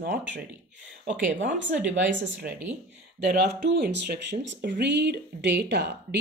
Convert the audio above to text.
Not ready. Okay, once the device is ready, there are two instructions: read data.